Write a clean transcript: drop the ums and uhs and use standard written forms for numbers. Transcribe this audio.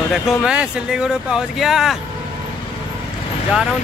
तो देखो मैं सिलीगुड़ी पहुंच गया, जा रहा हूँ।